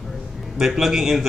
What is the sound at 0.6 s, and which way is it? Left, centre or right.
Speech, centre.